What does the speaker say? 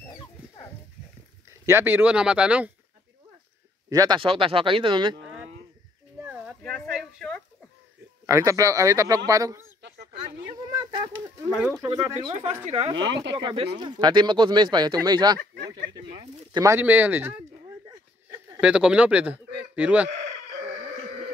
E a perua não vai matar não? A perua? Já tá choca ainda não, né? Não, já saiu o choco. A gente tá preocupada. A minha eu vou matar. Mas o choco da perua é fácil tirar, só cortou a cabeça. Já tem quantos meses, pai? Já tem um mês já? Tem mais de mês, Leide. Preta come não, Preta? Perua?